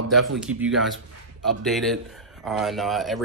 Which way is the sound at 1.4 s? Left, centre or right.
Centre.